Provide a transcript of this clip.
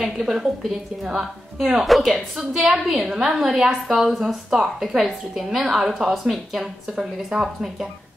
Egentlig bare hoppe rett inn i det. Ja, ok, så det jeg begynner med når jeg skal liksom starte kveldsrutinen min, er å ta av sminken. Selvfølgelig hvis jeg har på sminke.